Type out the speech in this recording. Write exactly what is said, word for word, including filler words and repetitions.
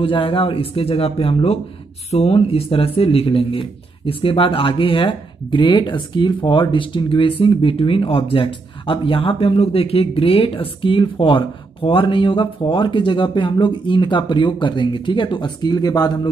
हो जाएगा और इसके जगह पे हम लोग सोन इस तरह से लिख लेंगे। इसके बाद आगे है great skill for distinguishing between objects. अब यहाँ पे हम लोग देखिए great skill for, for नहीं होगा, फॉर के जगह पे हम लोग इन का प्रयोग कर देंगे, ठीक है। तो स्किल के बाद हम लोग।